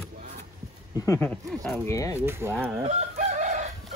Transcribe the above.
Không ghé rước quả hả?